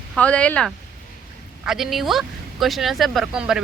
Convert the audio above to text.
ಹೌದಾ ಇಲ್ಲ? ಅದು ನೀವು ಕ್ವಶನ್ ಆನ್ಸರ್ ಬರ್ಕೊಂಬರ್ಬೇಕು.